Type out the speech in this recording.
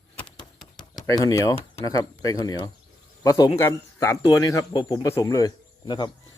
แป้งข้าวเหนียวนะครับแป้งข้าวเหนียว ผสมกัน3ตัวนี้ครับผมผสมเลยนะครับ